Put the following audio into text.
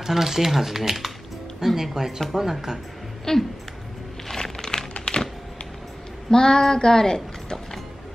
楽しいはずね。なんでこれチョコなんか。うん。マーガレット。